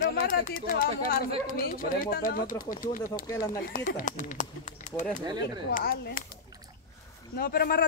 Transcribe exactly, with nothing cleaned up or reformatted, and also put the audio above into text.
Pero más ratito vamos a Queremos ver nosotros con chundes o qué, las nalguitas. Por eso. ¿Cuáles? No, pero más ratito.